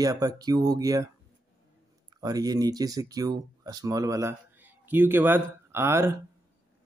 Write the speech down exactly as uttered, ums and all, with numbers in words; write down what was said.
ये आपका क्यू हो गया और ये नीचे से क्यू स्मॉल वाला, क्यू के बाद आर।